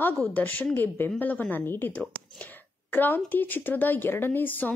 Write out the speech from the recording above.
ಹಾಗೂ ದರ್ಶನ್ಗೆ ಬೆಂಬಲವನ್ನ ನೀಡಿದ್ರು. ಕ್ರಾಂತಿ ಚಿತ್ರದ ಎರಡನೇ ಸಾಂಗ್.